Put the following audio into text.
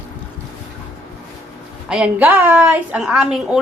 Ayan guys, ang aming